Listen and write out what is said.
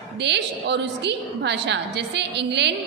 देश और उसकी भाषा, जैसे इंग्लैंड।